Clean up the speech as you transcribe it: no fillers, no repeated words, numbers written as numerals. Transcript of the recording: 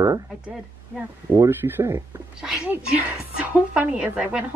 Her? I did, yeah. What did she say? So funny is I went home.